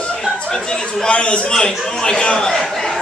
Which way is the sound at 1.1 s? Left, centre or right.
Left.